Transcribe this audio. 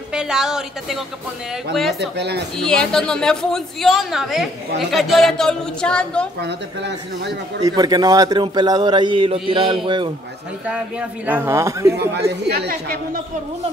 Pelado, ahorita tengo que poner el hueso. Y esto no me funciona, ¿ves? Es que yo ya estoy luchando. Cuando te pelan así nomás, yo me acuerdo. ¿Y por qué no vas a traer un pelador ahí y lo tiras al juego? Ahí está bien afilado. Ajá. Mi mamá lejía le echaba. Uno por uno.